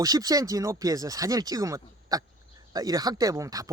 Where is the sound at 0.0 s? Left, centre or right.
Centre.